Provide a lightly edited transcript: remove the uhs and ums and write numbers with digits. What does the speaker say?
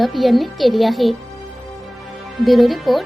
यांनी केली आहे. Bureau report.